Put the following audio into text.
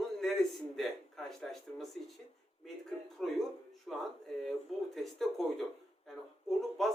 Neresinde karşılaştırması için Mate 40 Pro'yu şu an bu teste koydum. Yani onu baz